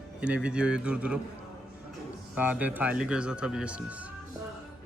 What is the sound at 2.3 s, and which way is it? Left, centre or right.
A man's voice, centre.